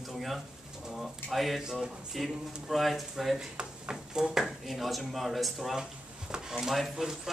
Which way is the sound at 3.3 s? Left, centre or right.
Centre.